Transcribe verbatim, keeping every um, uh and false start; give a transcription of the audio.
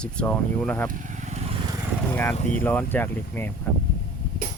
สิบสอง นิ้วนะครับ งานตีร้อนจากเหล็กแหนบครับ